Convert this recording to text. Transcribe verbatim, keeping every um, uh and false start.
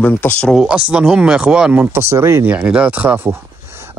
بينتصروا. أصلا هم يا اخوان منتصرين، يعني لا تخافوا.